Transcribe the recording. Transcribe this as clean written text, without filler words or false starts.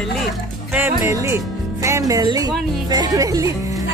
Family, family, family.